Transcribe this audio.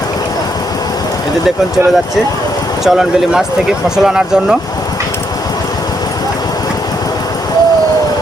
এই যে দেখুন চলে যাচ্ছে চলনবিলি মাছ থেকে ফসল আনার জন্য।